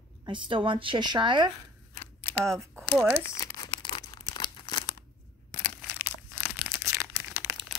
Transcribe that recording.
I still want Cheshire, of course.